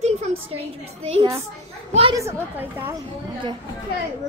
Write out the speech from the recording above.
From Stranger Things. Yeah. Why does it look like that? Okay. Okay.